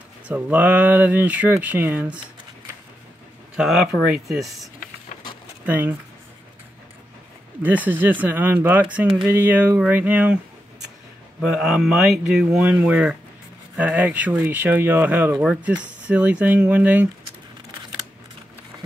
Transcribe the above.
It's a lot of instructions to operate this thing. This is just an unboxing video right now, but I might do one where I actually show y'all how to work this silly thing one day.